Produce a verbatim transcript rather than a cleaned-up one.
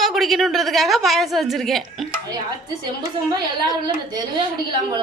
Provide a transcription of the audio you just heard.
குடிக்கணுன்றதுக்காக பாயாசம் வச்சிருக்கேன். ஆச்சு, செம்பு செம்பா எல்லாரும் இந்த தெருவே குடிக்கலாம் போல.